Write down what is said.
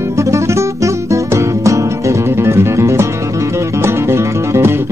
(no speech)